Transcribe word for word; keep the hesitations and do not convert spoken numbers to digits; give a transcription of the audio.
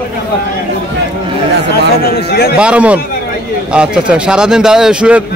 বারো মন। আচ্ছা আচ্ছা, সারাদিন শুয়ে।